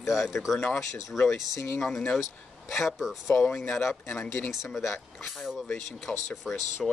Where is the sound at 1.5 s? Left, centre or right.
Left.